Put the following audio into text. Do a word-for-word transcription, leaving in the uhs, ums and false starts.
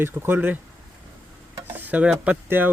इसको खोल रे. सगळ्या पत्त्या.